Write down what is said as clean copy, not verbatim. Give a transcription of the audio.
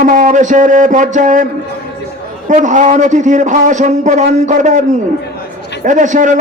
সমাবেশের পর্যায়ে প্রধান অতিথির ভাষণ প্রদান করবেন এদেশের।